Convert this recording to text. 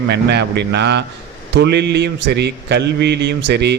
என்ன அப்படின்னா, தொழிலையும் சரி கல்வியிலையும் சரி.